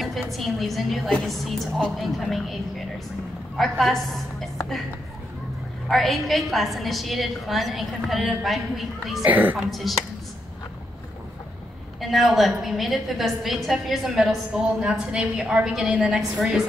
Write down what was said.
2015 leaves a new legacy to all incoming 8th graders. Our 8th grade class initiated fun and competitive bi-weekly sport competitions. And now look, we made it through those 3 tough years of middle school. Now today we are beginning the next 4 years.